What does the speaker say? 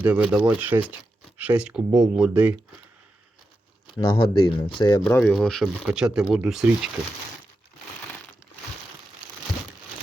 Видавати 6 кубов води на годину. Це я брав його, щоб качати воду з річки.